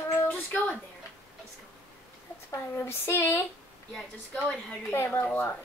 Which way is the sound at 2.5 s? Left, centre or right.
Left.